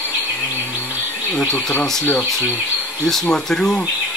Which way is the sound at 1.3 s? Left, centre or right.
Centre.